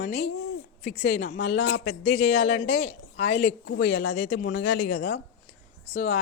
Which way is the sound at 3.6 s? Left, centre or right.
Left.